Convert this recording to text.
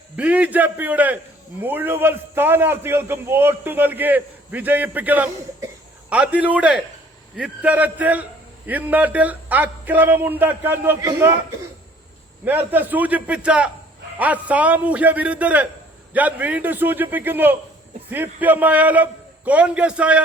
ബിജെപിയുടെ മുഴുവൻ സ്ഥാനാർത്ഥികൾക്കും വോട്ട് നൽകി വിജയിപ്പിക്കണം. അതിലൂടെ ഇത്തരത്തിൽ ഇന്നാട്ടിൽ അക്രമമുണ്ടാക്കാൻ നോക്കുന്ന, നേരത്തെ സൂചിപ്പിച്ച ആ സാമൂഹ്യ വിരുദ്ധര്, ഞാൻ വീണ്ടും സൂചിപ്പിക്കുന്നു, സിപിഎം ആയാലും കോൺഗ്രസ് ആയാലും.